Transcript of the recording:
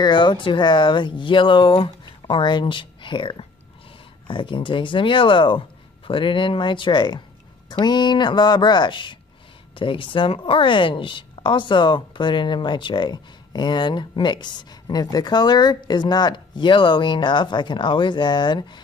Hero to have yellow orange hair. I can take some yellow, put it in my tray, clean the brush, take some orange, also put it in my tray, and mix. And if the color is not yellow enough, I can always add